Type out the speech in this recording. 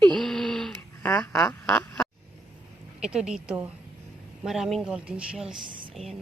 Ha, ha, ha. Ito dito, maraming golden shells. Ayan.